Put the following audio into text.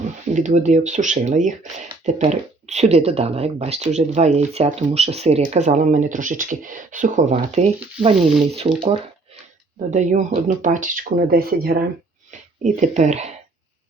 Від води обсушила їх. Тепер сюди додала, як бачите, вже два яйця, тому що сир, я казала, в мене трошечки суховатий, ванільний цукор. Додаю одну пачечку на 10 грам. І тепер